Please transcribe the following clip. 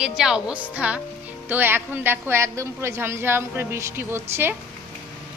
যা অবস্থা, তো এখন দেখো একদম পুরো ঝমঝম করে বৃষ্টি পড়ছে।